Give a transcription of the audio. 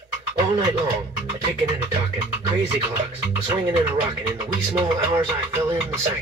All night long, a ticking and a talking, crazy clocks, a swinging and a rocking. In the wee small hours I fell in the sack.